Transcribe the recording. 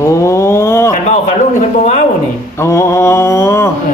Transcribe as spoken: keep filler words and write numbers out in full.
โอ้ คันเว้าคันลงนี่เพิ่นบ่เว้านี่ อ๋อ